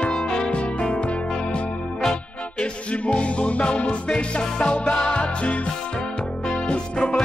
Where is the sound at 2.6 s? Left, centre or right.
Left.